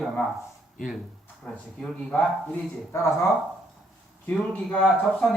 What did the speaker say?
얼마? 1. 그렇지. 기울기가 1이지. 따라서 기울기가 접선에